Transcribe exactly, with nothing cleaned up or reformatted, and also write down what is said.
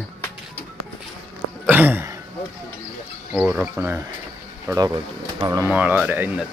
और अपना थोड़ा बहुत अपना माल आ रहा है।